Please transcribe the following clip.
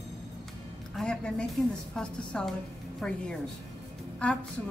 I have been making this pasta salad for years. Absolutely.